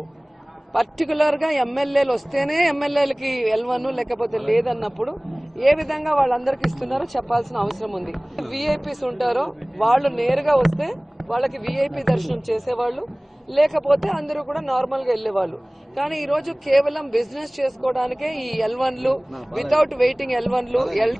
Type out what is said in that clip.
Particular గా ఎమ్మెల్యేలు వస్తేనే ఎమ్మెల్యేలకి L1, లేకపోతే లేదన్నప్పుడు ఏ విధంగా వాళ్ళందరికీ ఇస్తున్నారో చెప్పాల్సిన అవసరం ఉంది. విఐపీస్ ఉంటారో వాళ్ళు నేరుగా వస్తే వాళ్ళకి విఐపి దర్శనం చేసేవాళ్ళు, లేకపోతే అందరూ కూడా నార్మల్ గా వెళ్ళేవాళ్ళు. కానీ ఈ రోజు కేవలం బిజినెస్ చేసుకోవడానికే ఈ L1లు, వితౌట్ వెయిటింగ్ L1లు, L.